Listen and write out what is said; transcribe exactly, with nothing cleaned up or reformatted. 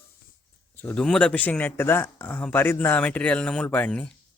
So ದುಮ್ಮುದ fishing ನೆಟ್ಟದ ಪರಿದ್ನ ಮೆಟೀರಿಯಲ್ನ ಮೂಲ ಪಾಡ್ನಿ.